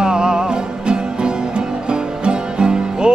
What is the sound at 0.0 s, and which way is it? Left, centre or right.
Music, right.